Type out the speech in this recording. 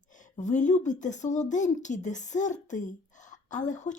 Ви любите солоденькі десерти, але хочете.